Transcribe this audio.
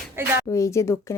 তো এই যে দক্ষিণ।